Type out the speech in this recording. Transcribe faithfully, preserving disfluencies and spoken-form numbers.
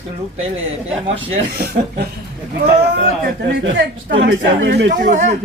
Lúc bé là bé mất xe. Cái này cái.